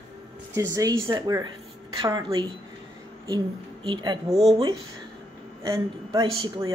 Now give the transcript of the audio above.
Disease that we're currently at war with, and basically